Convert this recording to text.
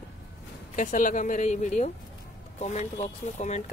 कैसा लगा मेरा ये video comment box में कमेंट।